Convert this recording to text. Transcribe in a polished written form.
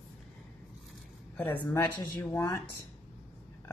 Put as much as you want.